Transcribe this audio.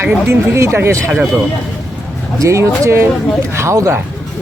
আগের দিন থেকেই তাকে সাজাতো। যেই হচ্ছে হাওদা।